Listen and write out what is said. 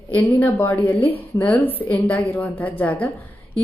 ಹೆಣ್ಣಿನ ಬಾಡಿಯಲ್ಲಿ nerves end ಆಗಿರುವಂತಹ ಜಾಗ. ಈ.